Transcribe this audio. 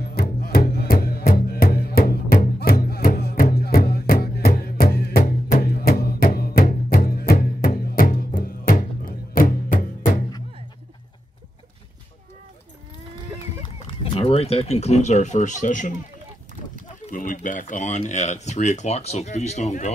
All right, that concludes our first session. We'll be back on at 3 o'clock, so please don't go.